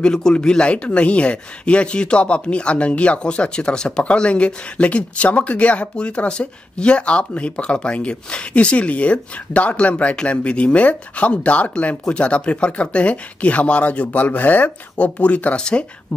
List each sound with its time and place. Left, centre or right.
0.0 s speech: centre